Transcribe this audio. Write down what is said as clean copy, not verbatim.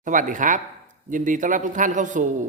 สวัสดีครับ ยินดีต้อนรับทุกท่านเข้าสู่